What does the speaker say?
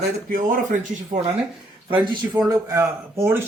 അതായത് pure French ഷിഫോണാണ്. French ഷിഫോണിൽ polish.